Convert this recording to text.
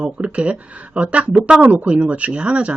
그렇게 딱 못 박아 놓고 있는 것 중에 하나잖아요.